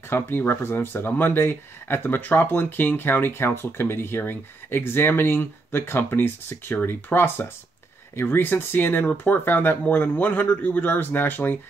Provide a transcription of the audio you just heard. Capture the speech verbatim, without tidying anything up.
Company representative said on Monday at the Metropolitan King County Council Committee hearing examining the company's security process. A recent C N N report found that more than one hundred Uber drivers nationally